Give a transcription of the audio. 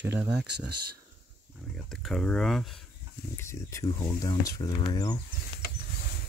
Should have access. Now we got the cover off. You can see the two hold downs for the rail.